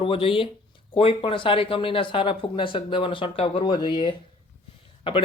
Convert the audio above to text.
કરવો જોઈએ. કોઈ પણ સારી કંપનીના સારા ફૂગનાશક દવાનો છંટકાવ કરવો જોઈએ. આપણે.